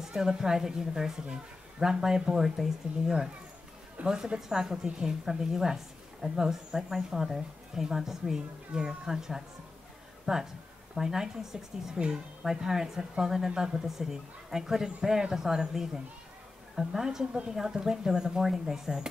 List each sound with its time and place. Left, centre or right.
0.0 s a woman's voice: centre
4.0 s a woman's voice: right
4.4 s a woman's voice: centre